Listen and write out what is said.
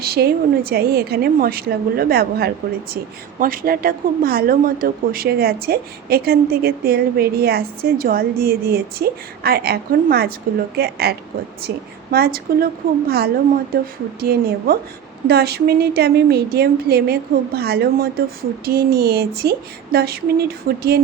সেই অনুযায়ী এখানে মশলাগুলো ব্যবহার করেছি। মশলাটা খুব ভালো মতো কষে গেছে, এখান থেকে তেল বেরিয়ে আসছে, জল দিয়ে দিয়েছি। আর এখন মাছগুলোকে অ্যাড করছি। মাছগুলো খুব ভালো মতো ফুটিয়ে নেব। 10 মিনিট আমি মিডিয়াম ফ্লেমে খুব ভালো মতো ফুটিয়ে নিয়েছি। 10 মিনিট ফুটিয়ে।